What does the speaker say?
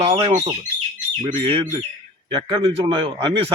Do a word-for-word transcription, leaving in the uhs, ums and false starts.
ఆదాయం వస్తుంది. మీరు ఏంది, ఎక్కడి నుంచి ఉన్నాయో అన్ని.